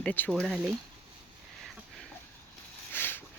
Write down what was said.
అయితే చూడాలి.